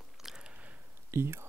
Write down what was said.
Io.